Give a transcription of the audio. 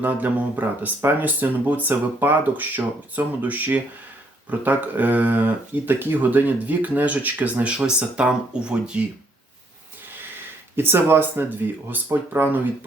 Для мого брата. З певністю не був це випадок, що в цьому душі про так і такій годині дві книжечки знайшлися там у воді. І це, власне, дві. Господь прагнув.